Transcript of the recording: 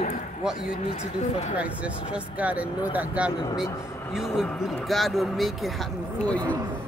What you need to do for Christ. Just trust God and know that God will make it happen for you.